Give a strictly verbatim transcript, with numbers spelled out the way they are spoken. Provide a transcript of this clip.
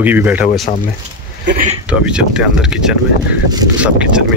भी बैठा हुआ है सामने। तो अभी चलते हैं अंदर किचन में, तो सब किचन में।